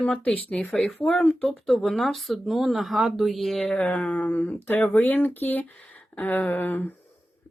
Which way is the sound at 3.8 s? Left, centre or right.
Left.